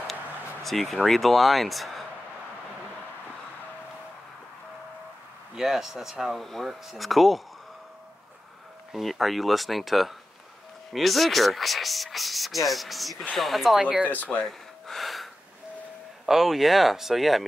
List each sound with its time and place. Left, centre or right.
0.0 s a sound: centre
5.5 s speech: centre
8.9 s speech: centre
13.7 s speech: centre
14.1 s speech: left
14.4 s gasp: centre
16.3 s speech: centre